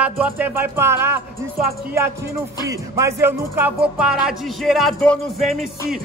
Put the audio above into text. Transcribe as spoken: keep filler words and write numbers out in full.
Até vai parar isso aqui, aqui no free, mas eu nunca vou parar de gerador nos M C.